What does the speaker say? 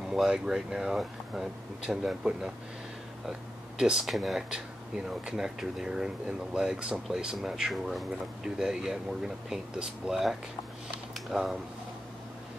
Leg right now. I intend on putting a disconnect, you know, connector there in the leg someplace. I'm not sure where I'm going to do that yet, and we're going to paint this black.